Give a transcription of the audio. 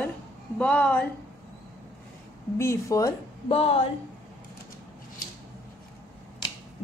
Ball. B for ball.